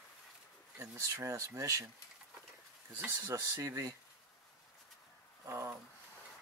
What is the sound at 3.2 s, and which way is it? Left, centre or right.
Speech, right.